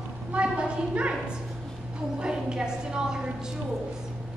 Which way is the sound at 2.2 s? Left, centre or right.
Centre.